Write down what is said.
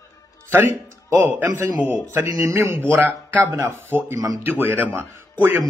C'est à dire, ɔ M5 mɔgɔw, c'est à dire ni min bɔra k'a bɛna fɔ Imam Dicko yɛrɛ ma k'o ye.